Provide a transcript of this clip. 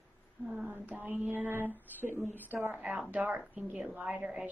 Diana, shouldn't you start out dark and get lighter as